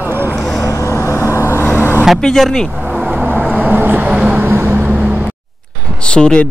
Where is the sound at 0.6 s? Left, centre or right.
Left.